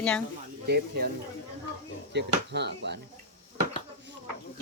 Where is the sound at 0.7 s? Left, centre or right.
Right.